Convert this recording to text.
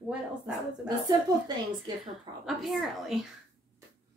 What else that was about. The simple things give her problems. Apparently.